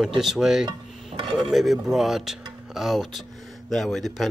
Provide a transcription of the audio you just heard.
This way, or maybe brought out that way, depending.